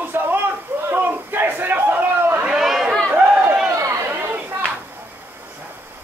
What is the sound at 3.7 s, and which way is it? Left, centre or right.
Chatter, right.